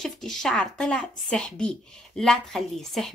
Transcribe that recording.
شفتي الشعر طلع سحبيه، لا تخليه، سحبيه.